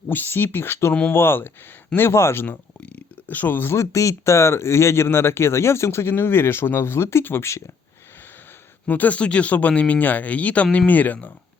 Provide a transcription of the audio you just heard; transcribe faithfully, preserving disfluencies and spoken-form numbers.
Усі б їх штурмували. Неважно, що взлетить та ядерна ракета. Я в цьому, кстати, не уверен, що вона взлетить вообще. Ну, це суті особо не міняє. Її там немерено.